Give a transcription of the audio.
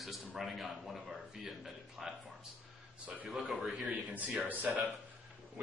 System running on one of our Veea embedded platforms. So if you look over here, you can see our setup.